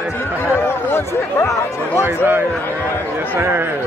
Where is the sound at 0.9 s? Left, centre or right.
Left.